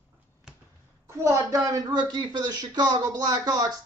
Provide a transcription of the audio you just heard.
Quad diamond rookie for the Chicago Blackhawks,